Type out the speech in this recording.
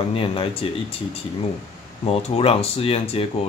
念来解一题题目。某土壤试验结果。